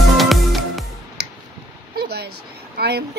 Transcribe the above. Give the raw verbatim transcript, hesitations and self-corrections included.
Hello guys, I am.